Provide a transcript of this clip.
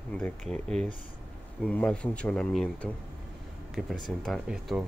De que es un mal funcionamiento que presenta estos.